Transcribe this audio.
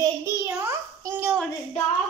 செடியும் இங்க ஒரு டாக்.